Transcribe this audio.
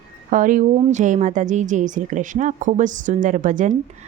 હરિઓમ, જય માતાજી, જય શ્રી કૃષ્ણ. ખૂબ જ સુંદર ભજન.